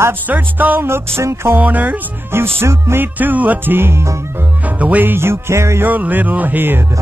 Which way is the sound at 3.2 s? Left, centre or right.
Right.